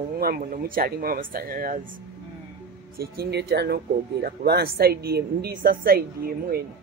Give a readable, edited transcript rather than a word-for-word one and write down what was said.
Omumwa muno mukyalimu amasanyalaze, kyekindeetera n'okwogera kuba side ndiisa side emu eno.